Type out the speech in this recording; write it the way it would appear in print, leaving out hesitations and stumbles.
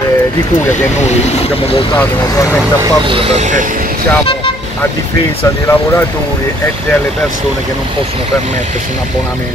Di Curia, che noi abbiamo votato naturalmente a favore perché siamo a difesa dei lavoratori e delle persone che non possono permettersi un abbonamento.